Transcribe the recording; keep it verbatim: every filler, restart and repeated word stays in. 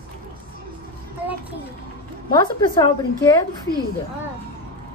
Olha aqui. Mostra pro pessoal o brinquedo, filha. Ó.